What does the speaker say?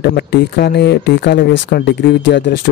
మరి టీకాలు వేసుకున్న డిగ్రీ విద్యార్థుల.